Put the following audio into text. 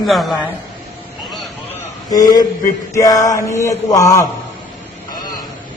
झालाय. ते बिबट्या आणि एक वाघ.